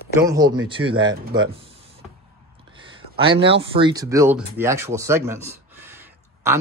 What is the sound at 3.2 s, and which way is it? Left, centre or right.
Speech, centre.